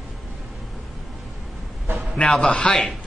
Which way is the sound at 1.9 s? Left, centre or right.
Right.